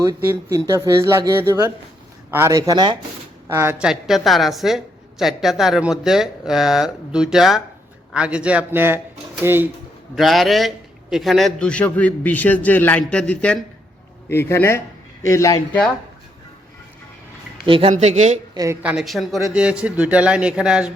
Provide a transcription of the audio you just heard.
2 3 তিনটা ফেজ লাগিয়ে দেবেন। আর এখানে চারটা তার আছে, চারটা তারের মধ্যে দুইটা আগে যে আপনি এই ড্রায়ারে এখানে 220-এর যে লাইনটা দিতেন, এখানে এই লাইনটা এখান থেকে কানেকশন করে দিয়েছি, দুইটা লাইন এখানে আসবে।